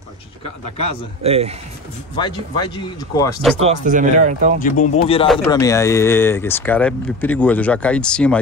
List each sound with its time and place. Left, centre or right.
1.2 s speech: centre
2.1 s speech: centre
3.6 s speech: right
4.6 s speech: left; by 8.4 s centre